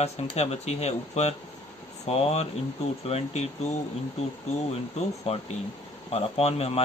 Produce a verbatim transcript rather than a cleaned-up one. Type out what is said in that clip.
संख्या बची है ऊपर four into twenty two into two into fourteen और अपॉन में हमारे।